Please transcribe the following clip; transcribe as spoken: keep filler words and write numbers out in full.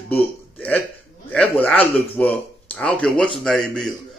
Book. That, that's what I look for. I don't care what your name is.